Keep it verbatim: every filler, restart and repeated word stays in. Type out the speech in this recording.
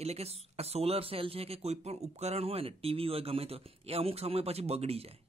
એટલે કે આ સોલર સેલ છે કે કોઈ પણ ઉપકરણ હોય ને, ટીવી હોય, ગમે તે, એ અમુક સમય પછી બગડી જાય.